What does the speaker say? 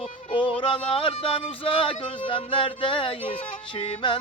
Oralardan uzak özlemlerdeyiz. Çimen.